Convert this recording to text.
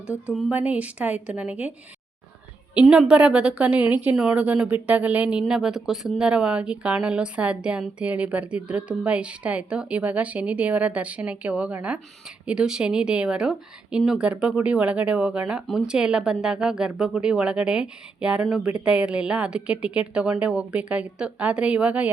ತುಂಬಾ ಇಷ್ಟ ಆಯಿತು ನನಗೆ. ಇನ್ನೊಬ್ಬರ ಬದುಕನ್ನು ಇಣುಕಿ ನೋಡುವುದನ್ನು ಬಿಟ್ಟಾಗಲೇ ನಿನ್ನ ಬದುಕು ಸುಂದರವಾಗಿ ಕಾಣಲು ಸಾಧ್ಯ ಅಂಥೇಳಿ ಬರೆದಿದ್ರು. ತುಂಬ ಇಷ್ಟ ಆಯಿತು. ಇವಾಗ ಶನಿದೇವರ ದರ್ಶನಕ್ಕೆ ಹೋಗೋಣ. ಇದು ಶನಿದೇವರು. ಇನ್ನು ಗರ್ಭಗುಡಿ ಒಳಗಡೆ ಹೋಗೋಣ. ಮುಂಚೆ ಎಲ್ಲ ಬಂದಾಗ ಗರ್ಭಗುಡಿ ಒಳಗಡೆ ಯಾರನ್ನೂ ಬಿಡ್ತಾ ಇರಲಿಲ್ಲ, ಅದಕ್ಕೆ ಟಿಕೆಟ್ ತೊಗೊಂಡೇ ಹೋಗಬೇಕಾಗಿತ್ತು. ಆದರೆ ಇವಾಗ.